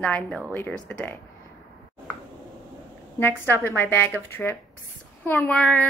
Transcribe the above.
9 milliliters a day. Next up in my bag of trips, hornworm.